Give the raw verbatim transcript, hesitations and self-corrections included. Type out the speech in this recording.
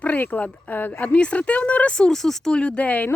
Наприклад, е, адміністративного ресурсу сто людей.